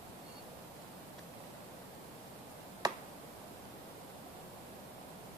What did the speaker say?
(no speech)